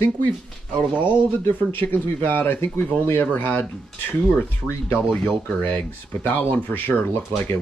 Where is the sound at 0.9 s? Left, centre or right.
Right.